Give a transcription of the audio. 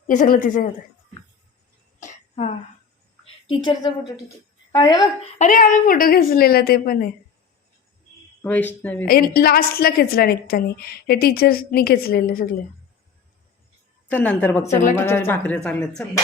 हे सगळं तिचं होतं. हां, टीचरचा फोटो, टीचर. अरे बघ, अरे आम्ही फोटो घेतलेला ते पण आहे. वैष्णवी. हे लास्टला खेचला निघताना, हे टीचर्सनी खेचलेले सगळे. तर नंतर बघते. मग मला भाकरी चालल्यात, चल.